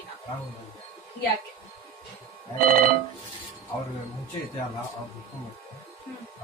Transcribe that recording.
ರಾಹುಲ್ ಗಾಂಧಿ. ಯಾಕೆ? ಯಾಕಂದ್ರೆ ಅವ್ರ ಮುಂಚೆ ಐತೆ ಅಲ್ಲ, ಅವ್ರು ಬಿಟ್ಕೊಂಡ್ಬರ್ತಾರೆ.